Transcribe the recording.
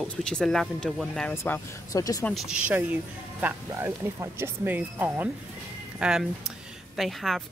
Which is a lavender one there as well. So I just wanted to show you that row. And if I just move on, they have